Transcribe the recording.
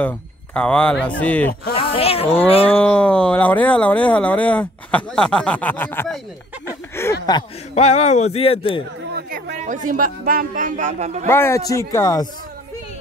Cabal, así. Oh, la oreja, la oreja, la oreja. Vaya, vamos, siguiente. Hoy sí, Vaya, chicas.